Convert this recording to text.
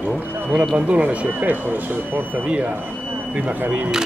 Non abbandona le sue pecore, se le porta via prima che arrivi.